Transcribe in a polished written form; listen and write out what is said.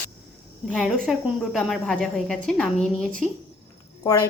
ঢ্যাঁড়স আর কুমড়োটা আমার ভাজা হয়ে গেছে, নামিয়ে নিয়েছি। কড়াই।